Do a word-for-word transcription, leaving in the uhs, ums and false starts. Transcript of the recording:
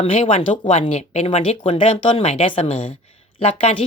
ำให้วันทุกวันเนี่ยเป็นวันที่คุณเริ่มต้นใหม่ได้เสมอ หลักการที่